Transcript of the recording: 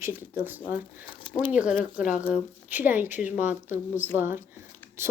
2-dir dostlar. Bunu yığırıq qırağı. 2 dənə 200 manatlığımız var.